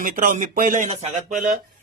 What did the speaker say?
मित्रांनो, मी पहिलं आहे ना, सगळ्यात पहिलं.